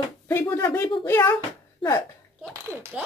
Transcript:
People don't, people, yeah, look.